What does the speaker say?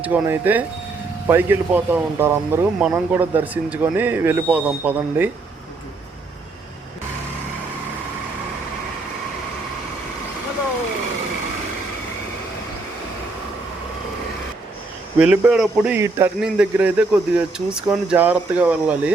అయితే పైకి వెళ్ళిపోతూ ఉంటారు అందరూ. మనం కూడా దర్శించుకొని వెళ్ళిపోదాం పదండి. వెళ్ళిపోయేటప్పుడు ఈ టర్నింగ్ దగ్గర అయితే కొద్దిగా చూసుకొని జాగ్రత్తగా వెళ్ళాలి.